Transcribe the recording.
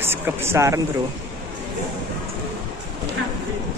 Kebesaran, bro.